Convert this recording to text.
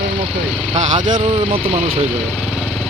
হ্যাঁ, হাজারের মতো মানুষ হয়ে যাবে।